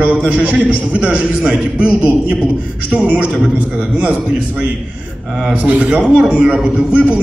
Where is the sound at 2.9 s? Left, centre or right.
Right.